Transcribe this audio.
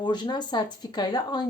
Orijinal sertifikayla aynı.